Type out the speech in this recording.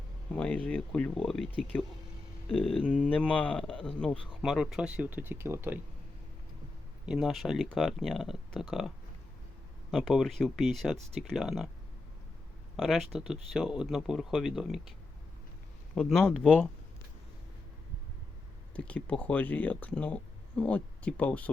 Майже як у Львові, тільки нема, ну, хмарочосів, то тільки отой. І наша лікарня така на поверхів 50 стекляна. А решта тут все одноповерхові домики. Одно, дво. Такі похожі, як, ну, от, типа.